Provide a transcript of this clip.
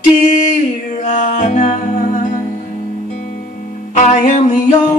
Dear Anna, I am the